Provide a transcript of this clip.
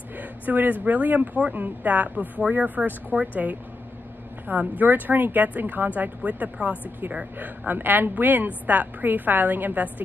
So it is really important that before your first court date, your attorney gets in contact with the prosecutor and wins that pre-filing investigation.